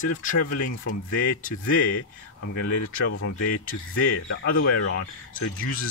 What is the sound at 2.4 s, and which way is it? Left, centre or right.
Speech, left.